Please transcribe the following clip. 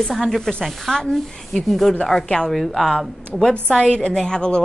100% cotton. You can go to the Art Gallery website and they have a little